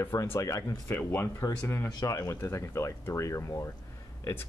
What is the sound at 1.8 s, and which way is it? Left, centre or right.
Speech, left.